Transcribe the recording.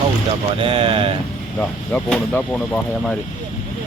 ഔ പോനെ. ഇതാ പോണു, ഇതാ പോണു ബാഹയമാര്.